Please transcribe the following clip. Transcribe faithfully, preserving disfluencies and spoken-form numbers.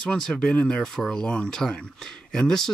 These ones have been in there for a long time. And this